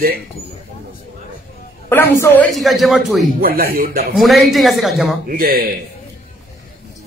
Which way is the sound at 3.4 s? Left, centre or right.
Right.